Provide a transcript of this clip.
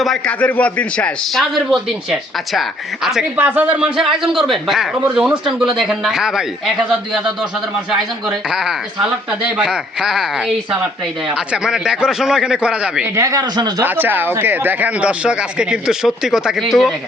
ভাই কাজের বুয়ার দিন শেষ। কাজের পর দিন শেষ। আচ্ছা আচ্ছা, আপনি 5000 মানুষের আয়োজন করবেন ভাই, বড় বড় যে অনুষ্ঠানগুলো দেখেন না, হ্যাঁ ভাই, 1000 2000 10,000 মানুষের আয়োজন করে, হ্যাঁ। যে সালাদটা দেয় ভাই, হ্যাঁ হ্যাঁ হ্যাঁ এই সালাদটাই দেয়। আচ্ছা, মানে ডেকোরেশন এখানে করা যাবে। এই ডেকোরেশন। আচ্ছা ওকে, দেখেন দর্শক, আজকে কিন্তু সত্যি কথা কিন্তু। দেখেন।